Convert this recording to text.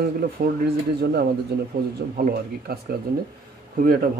4 ডিজিটের জন্য আমাদের জন্য প্রযোজ্য, ভালো আর কি, কাজ করার জন্য খুবই একটা।